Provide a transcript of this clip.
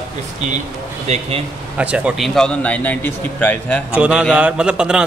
इसकी देखें। अच्छा, 14,990 इसकी प्राइस है। 14,000 मतलब 15।